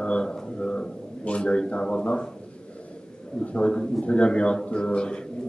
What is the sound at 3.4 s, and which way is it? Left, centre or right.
A man's voice, left.